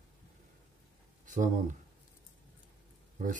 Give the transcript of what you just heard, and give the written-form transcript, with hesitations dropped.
Сам он.